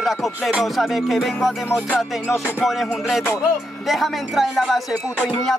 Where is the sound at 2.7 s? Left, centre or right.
Centre.